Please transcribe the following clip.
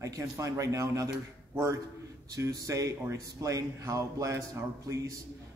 I can't find right now another word to say or explain how blessed, how pleased.